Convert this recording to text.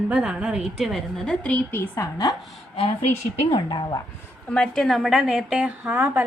ആണ് റേറ്റ് വരുന്നത്. 3 പീസാണ്, ഫ്രീ ഷിപ്പിംഗ് ഉണ്ടാവുക. മറ്റ് നമ്മുടെ നേരത്തെ ആ.